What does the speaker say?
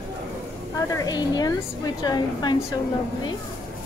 Other aliens, which I find so lovely.